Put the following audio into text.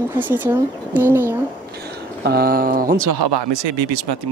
खुसी छु, यही नै हो। हुन्छ, अब हामी चाहिँ बिचमा।